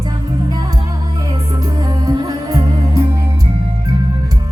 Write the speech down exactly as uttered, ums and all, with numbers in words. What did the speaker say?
จำได้เสมอ